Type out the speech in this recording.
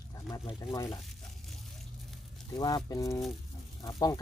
ก็มัดไว้จักหน่อยล่ะ ถือว่าเป็นป้อง